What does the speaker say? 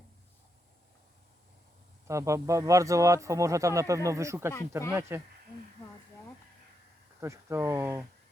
To bardzo łatwo można tam na pewno wyszukać w internecie. Ktoś, kto